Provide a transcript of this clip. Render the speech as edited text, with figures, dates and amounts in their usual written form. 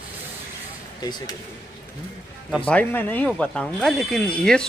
कैसे करके? अब भाई मैं नहीं वो बताऊंगा, लेकिन ये।